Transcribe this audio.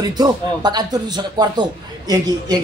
Dito, pag adto dito sa kwarto, iyang.